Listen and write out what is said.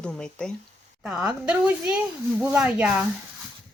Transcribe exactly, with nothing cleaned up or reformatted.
Думайте. Так, друзі, була я.